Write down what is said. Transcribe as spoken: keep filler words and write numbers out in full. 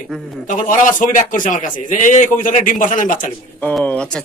তখন ওরা আবার ছবি ব্যাক করছে আমার কাছে যে এই এই কবুতরের ডিম বসানো, আমি বাচ্চা নিব। ও আচ্ছা।